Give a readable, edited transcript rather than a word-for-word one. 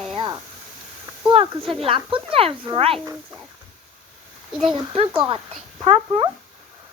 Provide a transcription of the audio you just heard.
우와, 그 색 라푼젤 black. 이제 예쁠 것 같아. Purple?